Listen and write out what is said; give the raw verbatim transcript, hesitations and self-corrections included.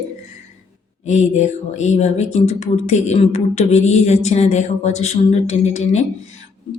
এই দেখো, এইভাবে কিন্তু পুর থেকে পুরটা বেরিয়ে যাচ্ছে না। দেখো কত সুন্দর টেনে টেনে।